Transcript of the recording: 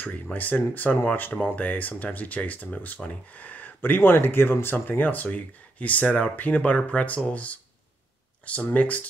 Tree. My son watched him all day. Sometimes he chased him. It was funny. But he wanted to give him something else. So he set out peanut butter pretzels, some mixed